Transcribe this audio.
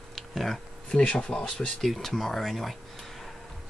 You know, finish off what I was supposed to do tomorrow anyway.